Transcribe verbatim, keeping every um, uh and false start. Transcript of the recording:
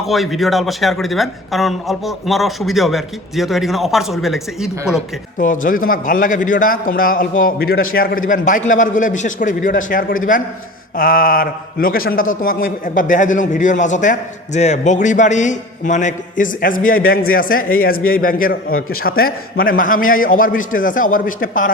ওই ভিডিওটা অল্প শেয়ার করে দিবেন, কারণ অল্প তোমারও সুবিধা হবে আর কি, যেহেতু এটি কোনো অফার চলবে লাগছে ঈদ উপলক্ষে। তো যদি তোমার ভালো লাগে ভিডিওটা, তোমরা অল্প ভিডিওটা শেয়ার করে দিবেন। বাইক লাভারগুলো বিশেষ করে ভিডিওটা শেয়ার করে দিবেন। আর লোকেশনটা তো তোমাকে আমি একবার দেখাই দিলাম ভিডিওর মাঝতে, যে বগড়িবাড়ি মানে এসবিআই ব্যাংক যে আছে, এই এসবিআই ব্যাংকের সাথে মানে মাহামিয়া ওভারব্রিজটা আছে, ওভারব্রিজটা পার।